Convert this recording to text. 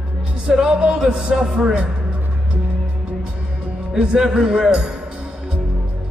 She said, although the suffering is everywhere,